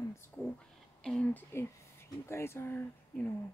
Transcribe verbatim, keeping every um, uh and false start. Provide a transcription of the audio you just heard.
In school. And if you guys are, you know,